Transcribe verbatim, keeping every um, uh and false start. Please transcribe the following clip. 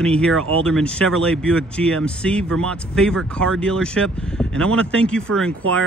Here at Alderman Chevrolet Buick G M C, Vermont's favorite car dealership, and I want to thank you for inquiring.